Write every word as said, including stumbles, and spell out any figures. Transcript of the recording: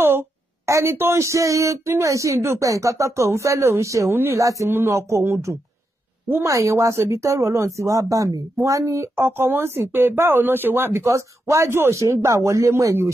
Ẹni tó ń ṣe nínú ẹ̀ sì ń dùn pé nǹkan tọkọ òun fẹ́ lòun ṣe, òun ní láti múnú ọkọ òun dùn. Woman yẹn wá sọ ibi tẹ́rù Ọlọ́run ti wá bà mí. Mo wá ní ọkọ wọn sì pé báwo náà ṣe wá, because wájú ò ṣe ń gbà wọlé mọ́, ẹ̀yìn ò.